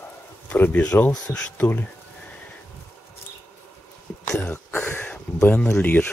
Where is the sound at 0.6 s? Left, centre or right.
Left.